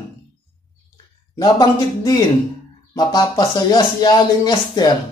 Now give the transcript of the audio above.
Nabanggit din, mapapasaya si Aling Esther.